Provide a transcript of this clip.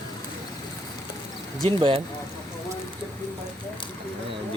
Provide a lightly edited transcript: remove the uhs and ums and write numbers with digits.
Gin ba yan? Ayan.